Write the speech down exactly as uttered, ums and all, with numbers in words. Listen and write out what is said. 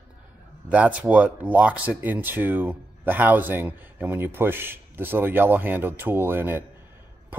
That's what locks it into the housing, and when you push this little yellow handled tool in, it